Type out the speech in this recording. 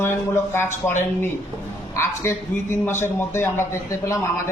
উন্নয়নমূলক কাজ করেননি। আজকে 2-3 মাসের মধ্যেই আমরা দেখতে পেলাম আমাদের।